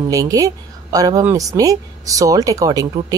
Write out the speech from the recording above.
लेंगे। और अब हम इसमें salt according to